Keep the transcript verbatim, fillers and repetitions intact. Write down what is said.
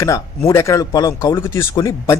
మూడు ఎకరాల పొలం కౌలుకు తీసుకుని.